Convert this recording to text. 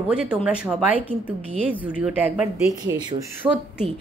যে তোমরা সবাই কিন্তু গিয়ে জুডিওটা একবার দেখে এসো। সত্যি।